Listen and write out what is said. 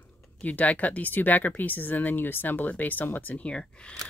You die cut these two backer pieces and then you assemble it based on what's in here.